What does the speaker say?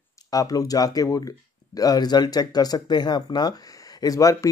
आप लोग जाके वो रिज़ल्ट चेक कर सकते हैं अपना। इस बार।